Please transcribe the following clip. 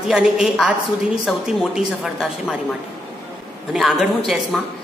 અને એ આજ સુધીની સૌથી મોટી સફળતા છે મારી માટે. અને આગળ હું ચેસમાં.